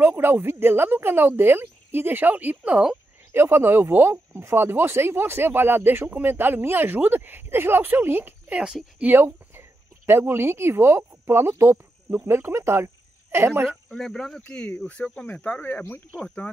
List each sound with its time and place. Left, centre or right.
0.0 s speech: right
3.3 s speech: right
13.8 s speech: centre; by 16.0 s left